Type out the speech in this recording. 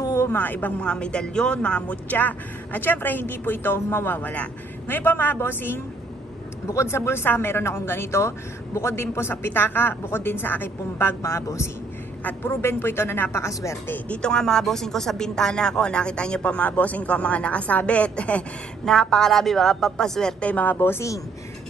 Mga ibang mga medalyon, mga mutya. At syempre, hindi po ito mawawala. Ngayon pa mga bossing, bukod sa bulsa, meron akong ganito. Bukod din po sa pitaka, bukod din sa aking pong bag mga bossing. At proven po ito na napakaswerte. Dito nga mga bossing ko sa bintana ko, nakita nyo pa mga bossing ko ang mga nakasabit. Napakarami mga papaswerte mga bossing.